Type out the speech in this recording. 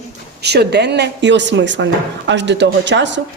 Щоденне і осмислене, аж до того часу,